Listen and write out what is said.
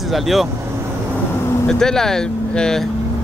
Se salió. Esta es la.